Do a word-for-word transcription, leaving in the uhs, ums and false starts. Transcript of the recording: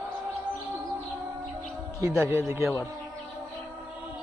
কি দেখে দেখি আবার।